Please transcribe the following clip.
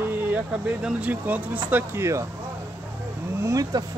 E acabei dando de encontro isso daqui, ó. Muita